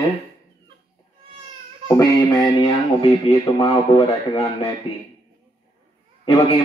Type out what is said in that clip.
ඔබේ මෑණියන්, ඔබේ පියතුමා ඔබව රැක ගන්න ඇති. ඒ වගේම.